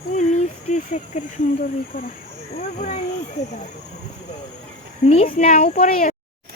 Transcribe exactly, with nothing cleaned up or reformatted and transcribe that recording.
ওই নিচ টিচ একেবারে সুন্দর ই করা। ওই পুরো নিচ থেকে। নিচ না, উপরেই।